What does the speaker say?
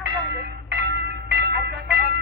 (no speech)